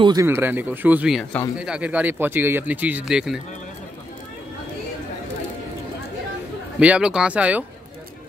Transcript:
Shoes ही मिल रहे हैं, देखो शूज़ भी हैं सामने। आखिरकार ये पहुंची गई अपनी चीज़ देखने। भैया आप लोग कहाँ से आए हो?